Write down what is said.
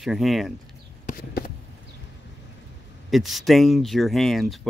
Your hand. It stains your hands.